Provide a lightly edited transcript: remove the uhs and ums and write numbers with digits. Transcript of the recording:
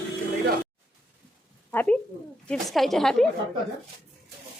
Happy chips खाइছে, happy.